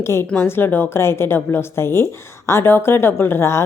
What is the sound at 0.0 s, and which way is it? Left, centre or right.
A woman's voice, left.